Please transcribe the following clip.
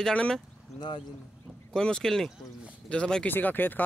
जाने में ना जी, कोई मुश्किल नहीं। जैसे भाई किसी का खेत खा।